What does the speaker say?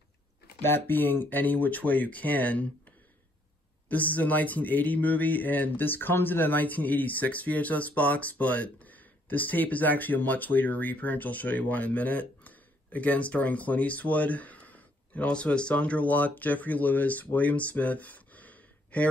That being Any Which Way You Can. This is a 1980 movie, and this comes in a 1986 VHS box, but this tape is actually a much later reprint. I'll show you why in a minute. Again, starring Clint Eastwood. It also has Sondra Locke, Jeffrey Lewis, William Smith,